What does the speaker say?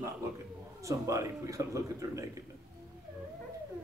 Not look at somebody if we got to look at their nakedness.